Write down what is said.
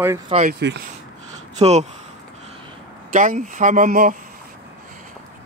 30. So, dann haben wir.